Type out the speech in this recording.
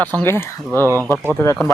সঙ্গে তো গল্প করতে এখন।